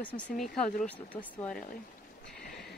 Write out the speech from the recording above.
Smo si mi kao društvo to stvorili.